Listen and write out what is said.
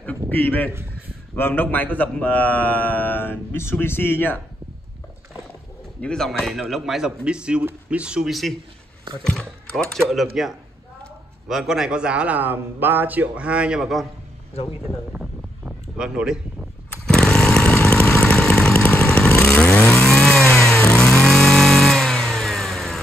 Cực kỳ bền. Vâng, lốc máy có dập Mitsubishi nhá. Những cái dòng này là lốc máy dập Mitsubishi. Có trợ lực nhá. Vâng, con này có giá là 3,2 triệu nha bà con. Giống ITL. Vâng, nổ đi.